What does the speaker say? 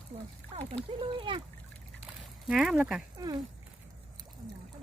เต้ากันซิลุยอ่ะ งามแล้วกะ